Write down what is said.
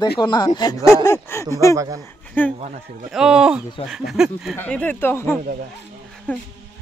দেখো না। তোমরা বাগান, ভগবান আশীর্বাদ। ও, এটাই তো। দাদা।